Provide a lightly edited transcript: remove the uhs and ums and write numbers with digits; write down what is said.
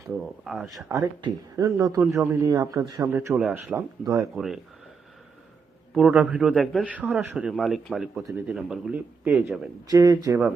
তো আজ আরেকটি নতুন জমি নিয়ে আপনাদের সামনে চলে আসলাম। দয়া করে পুরোটা ভিডিও দেখবেন, সরাসরি মালিক মালিক প্রতিনিধি নাম্বারগুলি পেয়ে যাবেন। যে যেভাবে।